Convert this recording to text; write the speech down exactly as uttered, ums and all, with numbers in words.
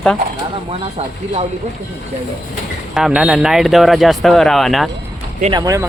आता? ना मनासारखी लावली बघ कशी. ना ना नाईट दौरा जास्त रावा ना, त्यामुळे मग.